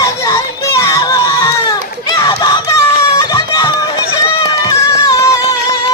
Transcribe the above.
જલ્દી આવો. એ બાપા, તમે.